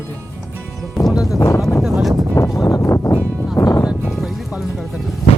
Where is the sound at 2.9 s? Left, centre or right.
Left.